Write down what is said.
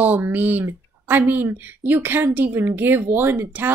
Mean. I mean, you can't even give one Italian.